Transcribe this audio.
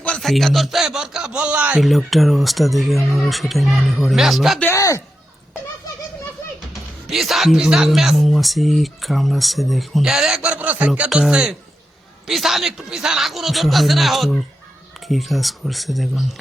এই লোকটার অবস্থা দেখে আমারও সেটাই মনে পড়ে গেল। কি পরিমাণ মৌমাছি কামড়াচ্ছে দেখুন। লোকটা অসহায়ের মতো কি কাজ করছে দেখুন।